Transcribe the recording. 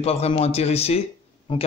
Pas vraiment intéressé. Donc.